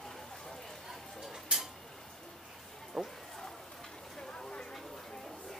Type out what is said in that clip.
Oh.